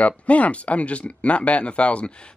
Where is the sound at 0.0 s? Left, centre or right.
Left.